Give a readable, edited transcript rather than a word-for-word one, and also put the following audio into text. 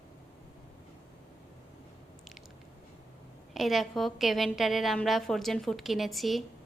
এই দেখো কেভেন্টারের আমরা ফ্রোজেন ফুড কিনেছি।